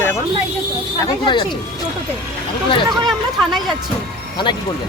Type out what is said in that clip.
আমরা এই যে থানায় যাচ্ছি টোটোতে করে আমরা থানায় যাচ্ছি। থানায় কি করবেন?